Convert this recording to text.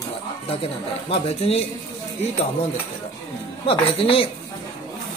だけなんで、まあ別にいいとは思うんですけど、まあ別に。